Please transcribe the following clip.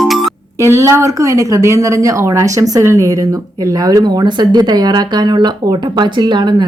എല്ലാവർക്കും എന്റെ ഹൃദയം നിറഞ്ഞ ഓണാശംസകൾ നേരുന്നു. എല്ലാവരും ഓണസദ്യ തയ്യാറാക്കാനുള്ള ഓട്ടപ്പാച്ചിലാണെന്ന്.